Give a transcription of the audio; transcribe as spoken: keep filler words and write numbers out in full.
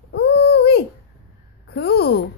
Ooh-wee. Cool.